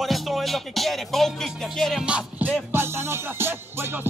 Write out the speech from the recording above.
Por eso es lo que quiere, Kouki, que quiere más. Le faltan otras tres, pues yo.